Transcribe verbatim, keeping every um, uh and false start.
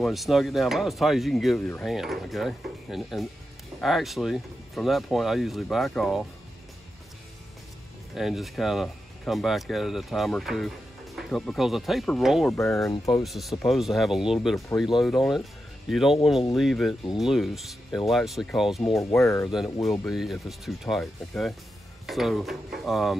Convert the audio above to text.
Want to snug it down about as tight as you can get it with your hand, okay? And, and actually, from that point, I usually back off and just kind of come back at it a time or two, because a tapered roller bearing, folks, is supposed to have a little bit of preload on it. You don't want to leave it loose. It'll actually cause more wear than it will be if it's too tight, okay? So, um,